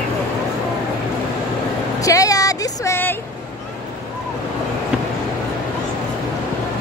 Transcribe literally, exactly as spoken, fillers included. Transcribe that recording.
Chea, this way.